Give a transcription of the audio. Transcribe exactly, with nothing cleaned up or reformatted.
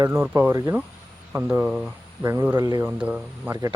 ಎರಡು ನೂರು ರೂಪಾಯಿವರೆಗೂ ಒಂದು ಬೆಂಗಳೂರಲ್ಲಿ ಒಂದು ಮಾರ್ಕೆಟ್.